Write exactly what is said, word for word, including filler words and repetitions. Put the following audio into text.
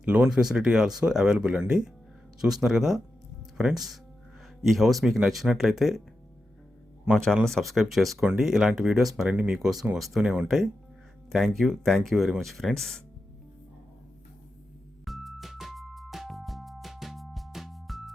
Loan facility also available అండి. చూస్తున్నారు కదా ఫ్రెండ్స్, ఈ హౌస్ మీకు నచ్చినట్లయితే మా ఛానల్ సబ్స్క్రైబ్ చేసుకోండి. ఇలాంటి వీడియోస్ మరిన్ని మీకోసం వస్తూనే ఉంటాయి. Thank you, thank you very much friends.